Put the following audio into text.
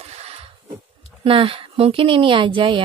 Nah, mungkin ini aja ya.